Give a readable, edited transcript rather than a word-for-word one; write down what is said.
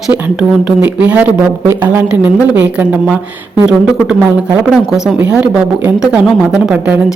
అంటూ ఉంటుంది. విహారీ బాబుపై అలాంటి నిందలు వేయకండమ్మా, మీ రెండు కుటుంబాలను కలపడం కోసం విహారీ బాబు ఎంతగానో మదన పడ్డాడని.